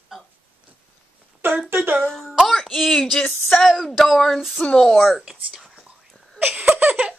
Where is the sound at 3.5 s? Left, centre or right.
Centre.